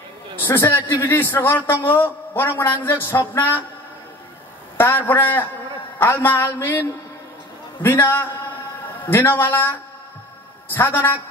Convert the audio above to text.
Social activities rogo tongo borom gwnangjwk Swapna, tarpore Alma Almin, Bina, Dinobala, Sadhana.